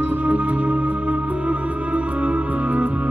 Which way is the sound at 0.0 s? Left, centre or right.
Right.